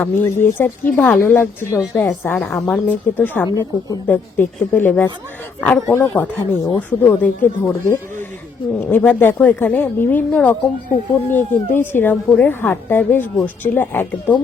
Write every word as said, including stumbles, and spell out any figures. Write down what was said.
নামিয়ে দিয়েছে, আর কি ভালো লাগছিল ব্যাস। আর আমার মেয়েকে তো সামনে কুকুর দেখতে পেলে ব্যাস আর কোনো কথা নেই, ও শুধু ওদেরকে ধরবে। এবার দেখো এখানে বিভিন্ন রকম কুকুর নিয়ে কিন্তু এই শ্রীরামপুরের হাটটায় বেশ বসছিল একদম।